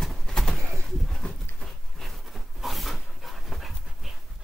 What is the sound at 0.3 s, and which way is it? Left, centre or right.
Pigeon, centre.